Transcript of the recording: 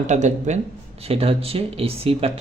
দেখবেন, সেটা হচ্ছে এই সি।